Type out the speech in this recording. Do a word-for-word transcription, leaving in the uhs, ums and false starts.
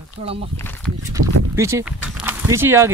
थोड़ा पीछे पीछे आगे।